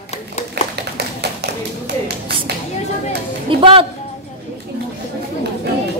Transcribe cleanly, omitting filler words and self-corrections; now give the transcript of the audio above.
Libot.